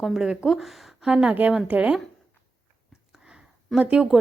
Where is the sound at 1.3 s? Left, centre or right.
Right.